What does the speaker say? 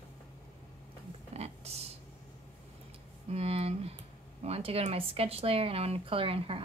Like that. And then I want to go to my sketch layer and I want to color in her